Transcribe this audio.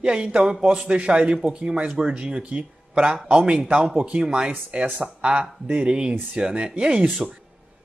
E aí então eu posso deixar ele um pouquinho mais gordinho aqui para aumentar um pouquinho mais essa aderência, né? E é isso.